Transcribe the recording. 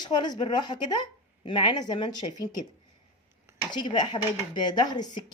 خالص، بالراحة كده معانا زي ما أنتم شايفين كده. هتيجي بقى حبايبي بظهر السكينة.